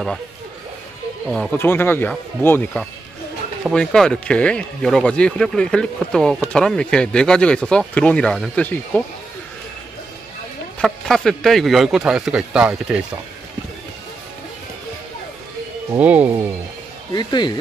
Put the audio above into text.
봐. 그거 좋은 생각이야. 무거우니까. 사보니까 이렇게 여러 가지 헬리콥터처럼 이렇게 네 가지가 있어서 드론이라는 뜻이 있고, 탔을 때 이거 열고 닫을 수가 있다. 이렇게 되어 있어. 오, 1대1.